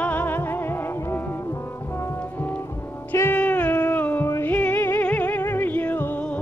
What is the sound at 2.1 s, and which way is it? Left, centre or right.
Music, left.